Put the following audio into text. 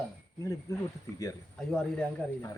നിങ്ങൾ ഇവിടുത്തെ സ്ഥിതി അറിയാം? അയ്യോ, അറിയില്ല, ഞങ്ങൾക്ക് അറിയില്ല.